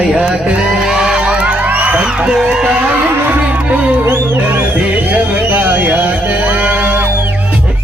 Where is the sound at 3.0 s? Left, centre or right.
Right.